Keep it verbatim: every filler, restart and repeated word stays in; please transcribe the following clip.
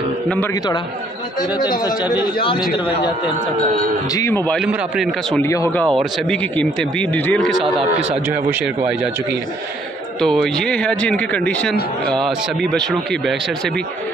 Number ਕੀ ਤੁਹਾਡਾ? Zero तीन सौ चौबीस उन्नीस तिरवंजा तीन सौ। जी, मोबाइल नंबर आपने इनका सुन लिया होगा और सभी की कीमतें भी डिटेल के साथ आपके साथ जो है वो शेयर करवाई जा चुकी हैं। तो ये है जी इनकी कंडीशन सभी बछड़ों की, बैक साइड से भी।